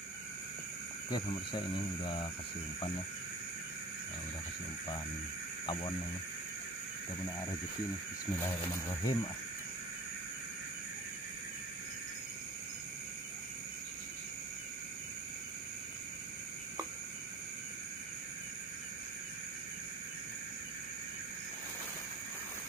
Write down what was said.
Oke pemirsa, ini udah kasih umpan ya. Udah kasih umpan tawon ini. Kita punya rezeki nih. Bismillahirrahmanirrahim.